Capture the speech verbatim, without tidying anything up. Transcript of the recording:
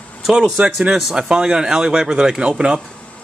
Total sexiness. I finally got an Alley Viper that I can open up.